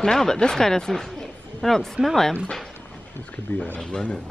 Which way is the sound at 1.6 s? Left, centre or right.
Centre.